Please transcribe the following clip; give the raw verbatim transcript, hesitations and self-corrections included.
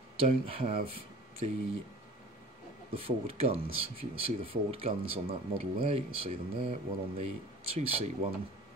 don't have the the forward guns. If you can see the forward guns on that model there, you can see them there, one on the two C one.